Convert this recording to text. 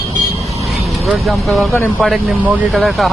Road jump ನಿಮ್ಮ ಪಾಡಿಗೆ ನಿಮ್ಮ ಹೋಗಿ ಕಡೆ.